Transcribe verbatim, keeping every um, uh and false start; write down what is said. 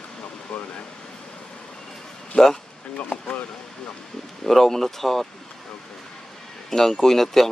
ងប់ធ្វើណា បាទ ងប់ធ្វើណាងប់ រកមនុស្សថត នៅអង្គុយនៅផ្ទះ។